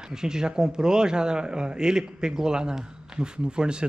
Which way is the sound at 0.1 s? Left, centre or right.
Centre.